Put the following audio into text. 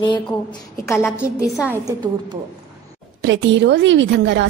రేకు. ఇక లక్కీ దిశ అయితే తూర్పు. ప్రతిరోజు ఈ విధంగా.